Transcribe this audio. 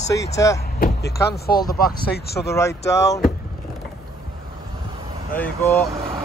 Seater, you can fold the back seat so they're right down. There you go.